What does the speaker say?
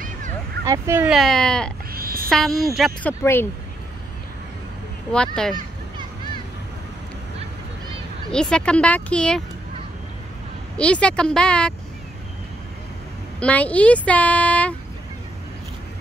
I feel some drops of rain. Water. Isa, come back here. Isa, come back. My Isa.